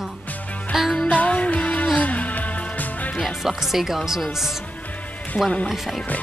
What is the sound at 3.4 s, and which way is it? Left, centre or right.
Speech, centre.